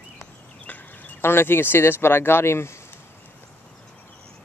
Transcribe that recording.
I don't know if you can see this, but I got him.